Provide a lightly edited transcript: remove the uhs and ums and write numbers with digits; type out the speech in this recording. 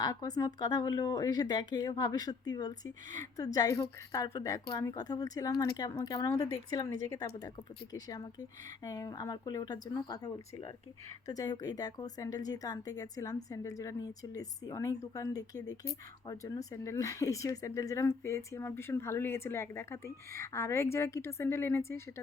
আকস্মাত কথা বললেও এসে দেখে, ভাবে সত্যি বলছি। তো যাই হোক, তারপর দেখো আমি কথা বলছিলাম, মানে ক্যামেরার মধ্যে দেখছিলাম নিজেকে, তারপর দেখো প্রতীক এসে আমাকে আমার কোলে ওঠার জন্য কথা বলছিল আর কি। তো যাই হোক, এই দেখো স্যান্ডেল যেহেতু আনতে গেছিলাম, স্যান্ডেল জোড়া নিয়ে চলে এসেছি। অনেক দোকান দেখিয়ে দেখে ওর জন্য স্যান্ডেল, এই যে স্যান্ডেল যেটা আমি পেয়েছি, আমার ভীষণ ভালো লেগেছিলো এক দেখাতেই। আরও এক জোড়া কিটো স্যান্ডেল এনেছে, সেটা।